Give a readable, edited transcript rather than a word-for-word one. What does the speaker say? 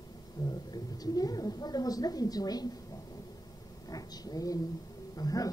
In particular? No, well, there was nothing to aim for, actually. And how